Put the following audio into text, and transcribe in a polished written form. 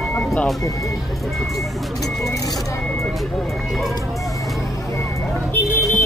Tapo.